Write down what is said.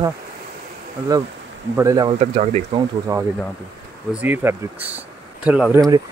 मतलब बड़े लेवल तक जाके देखता हूँ थोड़ा सा आगे जहाँ पे। वज़ीर फैब्रिक्स पत्थर लग रहे हैं मुझे।